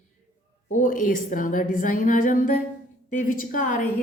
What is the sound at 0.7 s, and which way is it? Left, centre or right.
A woman's voice, left.